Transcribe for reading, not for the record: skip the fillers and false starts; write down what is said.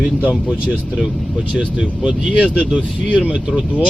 Він там почистив під'їзди до фірми, тротуар.